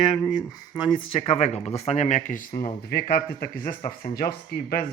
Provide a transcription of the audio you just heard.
No nic ciekawego, bo dostaniemy jakieś no, dwie karty, taki zestaw sędziowski, bez